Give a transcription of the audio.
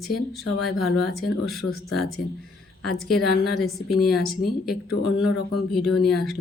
সবাই ভালো আছেন ও সুস্থ আছেন। আজকে রান্নার রেসিপি নিয়ে আসিনি, একটু অন্য রকম ভিডিও নিয়ে আসলাম।